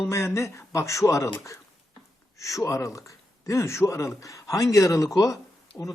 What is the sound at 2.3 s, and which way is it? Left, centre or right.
Speech, left.